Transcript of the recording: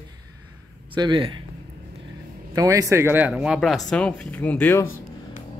Você vê. Então é isso aí, galera. Um abração, fique com Deus.